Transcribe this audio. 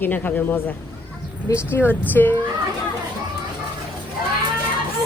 কিনা খাবে মজা। বৃষ্টি হচ্ছে।